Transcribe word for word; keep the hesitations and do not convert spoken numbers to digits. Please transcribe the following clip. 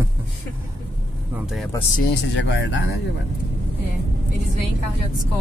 Não tem a paciência de aguardar, né, Giovana? É, eles vêm em carro de autoescola.